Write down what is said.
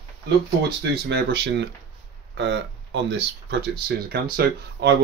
Look forward to doing some airbrushing on this project as soon as I can. So I